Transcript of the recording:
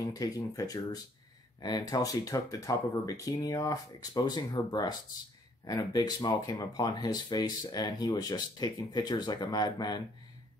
Taking pictures, until she took the top of her bikini off, exposing her breasts, and a big smile came upon his face, and he was just taking pictures like a madman.